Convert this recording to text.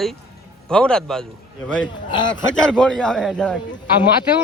ભવનાથ બાજુ. એ ભાઈ, આ ખચર ભોળી આવે જરાક. આ માથે.